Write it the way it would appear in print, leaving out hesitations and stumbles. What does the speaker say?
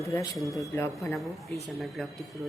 বন্ধুরা, সুন্দর ব্লগ বানাবো, প্লিজ আমার ব্লগটি পুরো।